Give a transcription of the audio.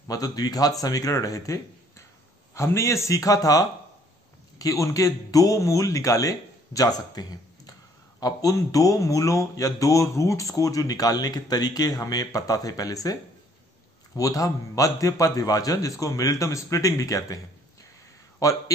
मतलब द्विघात समीकरण रहे थे, हमने ये सीखा था कि उनके दो मूल निकाले जा सकते हैं। अब उन दो मूलों या दो रूट्स को जो निकालने के तरीके हमें पता थे पहले से, वो था मध्य पद विभाजन, जिसको middle term splitting भी कहते हैं। और